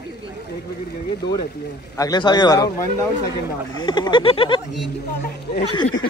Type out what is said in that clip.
एक विकेट गिर गई, दो रहती है। अगले साल के बारे। One down, second down, ये दो।